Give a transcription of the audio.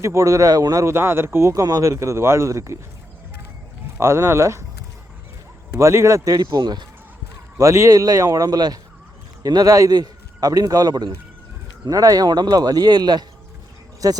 போடுகிற உணர்வு தான் அதற்கு ஊக்கமாக இருக்கிறது வாழ்வதற்கு. அதனால் வலிகளை தேடி போங்க. வலியே இல்லை என் உடம்புல, என்னடா இது அப்படின்னு கவலைப்படுங்க. என்னடா என் உடம்புல வலியே இல்லை, சே.